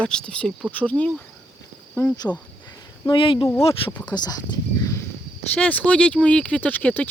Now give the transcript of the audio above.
Бачите, все й почорнів. Ну нічого. Ну я йду в очі показати. Ще сходять мої квіточки. То.